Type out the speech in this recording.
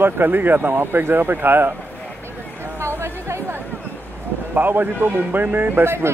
कल ही गया था वहाँ पे, एक जगह पे खाया। पाव भाजी खाई बात? पाव भाजी तो मुंबई में बेस्ट।